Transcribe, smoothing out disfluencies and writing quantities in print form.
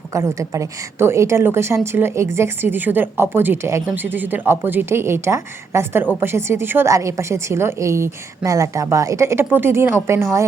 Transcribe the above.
উপকার হতে পারে। তো এটার লোকেশান ছিল এক্স্যাক্ট স্মৃতিসৌধের অপোজিটে, একদম স্মৃতিসৌধের অপোজিটেই এইটা। রাস্তার ওপাশে স্মৃতিসৌধ আর এপাশে ছিল এই মেলাটা। বা এটা এটা প্রতিদিন ওপেন হয়।